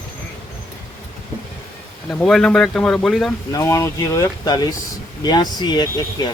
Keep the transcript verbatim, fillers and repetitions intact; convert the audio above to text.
અને mobile number એક તમારો બોલી દો ને. નવ્વાણું જીરો એકતાલીસ બ્યાસી એક એક્યાસી.